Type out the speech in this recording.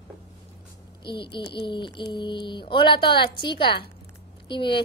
Y hola a todas, chicas. Y mi